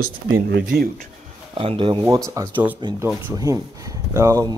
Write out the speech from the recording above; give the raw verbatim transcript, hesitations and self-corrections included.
Been reviewed and um, what has just been done to him. Um,